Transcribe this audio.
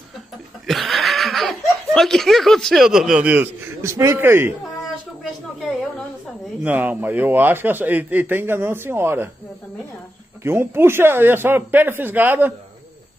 Mas o que que aconteceu, dona Leonilza? Explica aí. Ah, acho que o peixe não quer eu, não, dessa vez. Não, mas eu acho que ele tá enganando a senhora. Eu também acho. Que um puxa e a senhora pega a fisgada.